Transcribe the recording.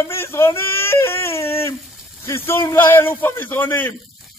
המזרונים! חיסול מלאי אלוף המזרונים!